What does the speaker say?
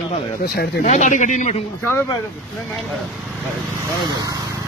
میں تہاڈی گڈی نہیں بیٹھوں گا۔